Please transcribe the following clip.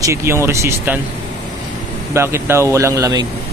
Check yung resistance. Bakit daw walang lamig?